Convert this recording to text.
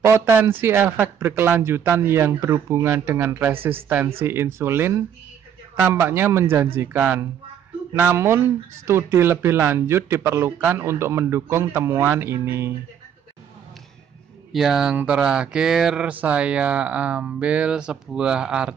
Potensi efek berkelanjutan yang berhubungan dengan resistensi insulin tampaknya menjanjikan. Namun, studi lebih lanjut diperlukan untuk mendukung temuan ini. Yang terakhir, saya ambil sebuah